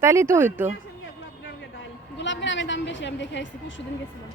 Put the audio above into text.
তাহলেই তো হইতো। গোলাপগ্রামের দাম বেশি, আমি দেখে আসছি, পরশু দিন গেছিলাম।